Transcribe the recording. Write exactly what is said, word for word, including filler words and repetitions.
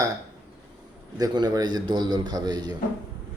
দেখুন এবার এই যে দোল দোল খাবে, এই যে।